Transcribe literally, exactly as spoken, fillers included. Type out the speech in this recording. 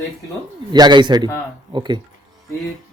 एक किलो. या गाईसाठी? हा. ओके. ती.